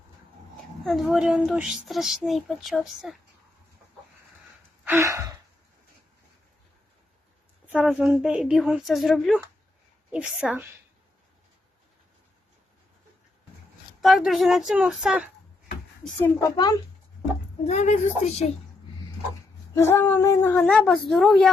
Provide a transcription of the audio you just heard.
На дворі он дощ страшний почався. Зараз вон бігом все зроблю і все. Так, друзі, на цьому все. Всім па-па. До нових зустрічей. Бажаємо мирного неба, здоров'я.